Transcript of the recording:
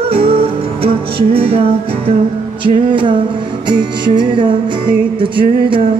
我知道，都知道，你知道，你都知道。